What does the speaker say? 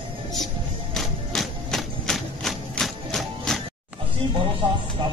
असीम भरोसा।